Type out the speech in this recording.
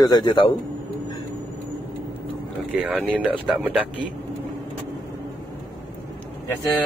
Saja tahu. Okey, ha, ni nak start mendaki. Biasa.